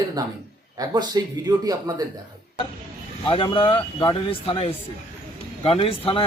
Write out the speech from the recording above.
নামে। একবার সেই ভিডিওটি আপনাদের দেখাই। আজ আমরা গার্ডেনরিচ থানায় এসেছি। গার্ডেনরিচ থানায়।